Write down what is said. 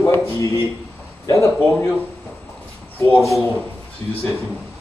Выводили. Я напомню формулу в связи с этим.